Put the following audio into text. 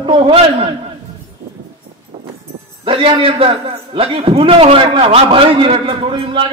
હોય ને દરિયાની અંદર લગી ફૂલ્યો હોય એટલે હવા ભરી ગઈ એટલે થોડું એમ લાગે.